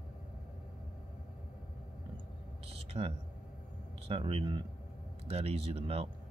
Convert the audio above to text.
It's not really that easy to melt.